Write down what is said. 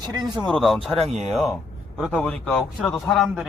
7인승으로 나온 차량이에요. 그렇다 보니까 혹시라도 사람들이